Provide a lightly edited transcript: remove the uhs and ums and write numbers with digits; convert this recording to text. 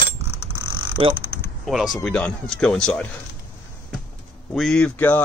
Well, what else have we done? Let's go inside. We've got